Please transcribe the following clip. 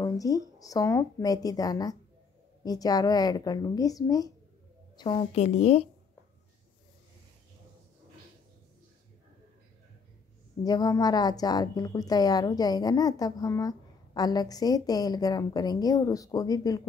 कलौंजी, सौंफ, मेथी दाना, ये चारों ऐड कर लूँगी इसमें छौंक के लिए। जब हमारा अचार बिल्कुल तैयार हो जाएगा ना, तब हम अलग से तेल गरम करेंगे और उसको भी बिल्कुल।